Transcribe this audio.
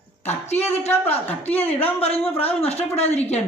Cut ചെയ്തിടാൻ പറയുന്ന പ്രാവ് നഷ്ടപ്പെടാതിരിക്കാൻ.